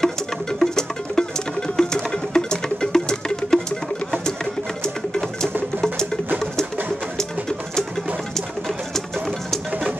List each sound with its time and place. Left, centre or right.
0.0 s music: centre
4.8 s music: centre
7.2 s a sound: centre
8.4 s bird: centre